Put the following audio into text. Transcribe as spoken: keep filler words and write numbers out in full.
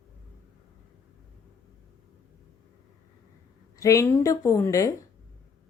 ரெண்டு பூண்டு.